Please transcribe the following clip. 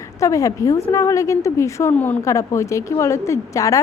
তবে হ্যাঁ, ভিউজ না হলে কিন্তু ভীষণ মন খারাপ হয়ে যায়। কী বলতো, যারা